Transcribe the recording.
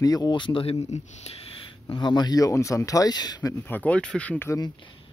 Schneerosen da hinten. Dann haben wir hier unseren Teich mit ein paar Goldfischen drin.